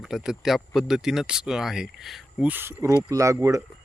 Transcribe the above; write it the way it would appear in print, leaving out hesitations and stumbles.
तर त्या पद्धतीनंच आहे. ऊस रोप लागवड.